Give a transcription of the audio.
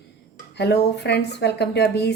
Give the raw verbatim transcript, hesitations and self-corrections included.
Hello friends, welcome to Abi.